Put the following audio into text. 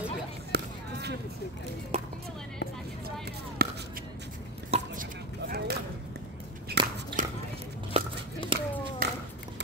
2-4.